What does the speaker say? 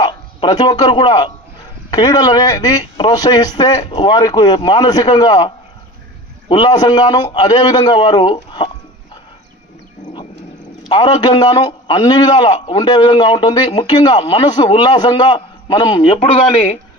ప్రతి ఒక్కరు కూడా క్రీడలు అనేది ప్రోత్సహిస్తే వారికి మానసికంగా ఉల్లాసంగాను, అదేవిధంగా వారు ఆరోగ్యంగాను అన్ని విధాల ఉండే విధంగా ఉంటుంది. ముఖ్యంగా మనసు ఉల్లాసంగా మనం ఎప్పుడు కానీ.